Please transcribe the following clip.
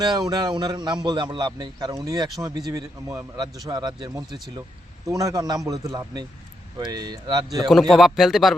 ওনার নাম বললে আমার লাভ নেই, কারণ উনিও একসময় বিজেপির রাজ্যের মন্ত্রী ছিল, তো ওনার নাম বলে তো লাভ নেই। ওই রাজ্যে কোনো প্রভাব ফেলতে পারবে।